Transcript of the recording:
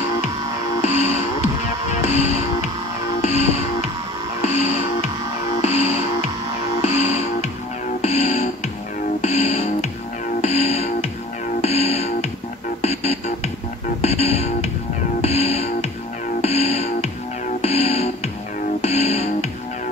(no speech)